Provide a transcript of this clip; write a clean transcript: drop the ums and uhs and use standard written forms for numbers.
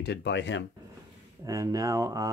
By him. And now